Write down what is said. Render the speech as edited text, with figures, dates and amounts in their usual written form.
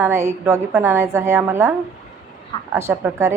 एक डॉगी पण आणायचा आहे आम्हाला. अशा प्रकारे.